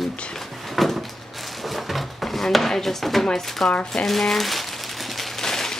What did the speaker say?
And I just put my scarf in there.